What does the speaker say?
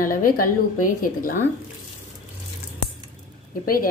அளவு கல் உப்பையும் சேர்த்துக்கலாம். இப்போ இது